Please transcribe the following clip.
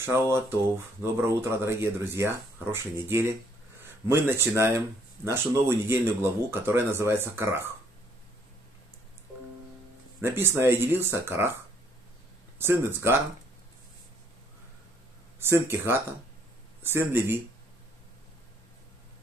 Шавуа тов. Доброе утро, дорогие друзья. Хорошей недели. Мы начинаем нашу новую недельную главу, которая называется Корах. Написано: «И отделился Корах, сын Ицгара, сын Кегата, сын Леви,